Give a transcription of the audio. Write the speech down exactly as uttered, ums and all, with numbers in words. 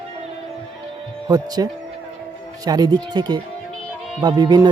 হচ্ছে চারিদিক থেকে বা বিভিন্ন।